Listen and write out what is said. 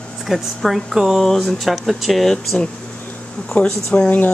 It's got sprinkles and chocolate chips, and of course it's wearing a